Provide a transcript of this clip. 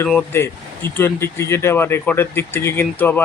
মধ্যে টি-20 ক্রিকেটে আবার রেকর্ডের দিক থেকে কিন্তু আবার।